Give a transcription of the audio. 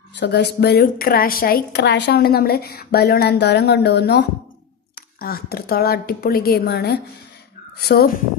So guys, balloon ക്രാഷായി. Crash ആവുകൊണ്ട് നമ്മൾ balloon എന്തോരം കൊണ്ടുവന്നു, അത്രത്തോളം അടിപൊളി ഗെയിമാണ്. സോ.